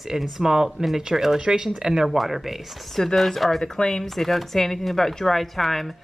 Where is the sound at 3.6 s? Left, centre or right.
Centre.